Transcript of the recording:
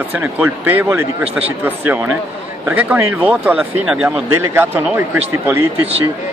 Colpevole di questa situazione, perché con il voto alla fine abbiamo delegato noi questi politici.